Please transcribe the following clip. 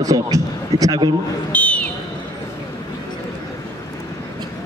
Sort. Chagon.